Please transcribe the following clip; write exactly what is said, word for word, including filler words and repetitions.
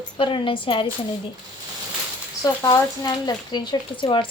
Super ఉన్నాయి శారీస్ అనేది. So కావాల్సిన వాళ్ళు స్క్రీన్ షాట్ తీసి వాట్సాప్.